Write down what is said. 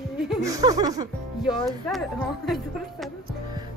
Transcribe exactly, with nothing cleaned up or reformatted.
یازده هزار و صد.